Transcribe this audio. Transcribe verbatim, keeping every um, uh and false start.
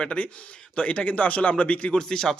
Battery. তো এটা কিন্তু আসলে আমরা বিক্রি করছি সাতশো।